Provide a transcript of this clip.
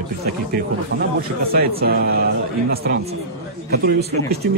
Таких переходов, она больше касается иностранцев, которые с легкостью.